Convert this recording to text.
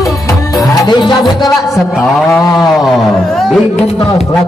Nah, dicabut lah, stop. Digentos.